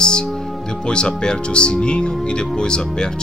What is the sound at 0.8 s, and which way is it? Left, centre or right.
Speech, left.